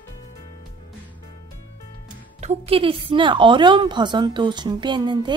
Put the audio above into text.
토끼리스는 어려운 버전도 준비했는데.